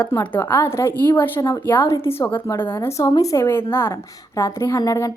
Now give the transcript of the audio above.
ಮಾಡ್ತೇವೆ. ಆದ್ರೆ ಈ ವರ್ಷ ನಾವು ಯಾವ ರೀತಿ ಸ್ವಾಗತ ಮಾಡೋದಂದ್ರೆ ಸ್ವಾಮಿ ಸೇವೆಯಿಂದ ಆರಂಭ. ರಾತ್ರಿ 12 ಗಂಟೆ.